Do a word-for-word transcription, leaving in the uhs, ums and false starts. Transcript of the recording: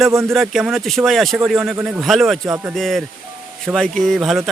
Hello বন্ধুরা, কেমন আছো সবাই? আশা করি অনেক অনেক ভালো আছো। আপনাদের সবাইকে ভালো।